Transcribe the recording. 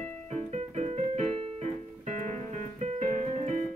(no speech)